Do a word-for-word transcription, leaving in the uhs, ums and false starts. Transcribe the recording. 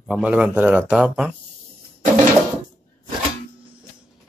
Vamos a levantar la tapa.